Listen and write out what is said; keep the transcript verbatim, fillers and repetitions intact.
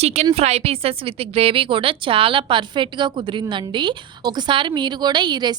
Chicken fry pieces with gravy కూడా చాలా పర్ఫెక్ట్గా కుదిరిందండి. ఒకసారి మీరు కూడా ఈ రెసిపీ.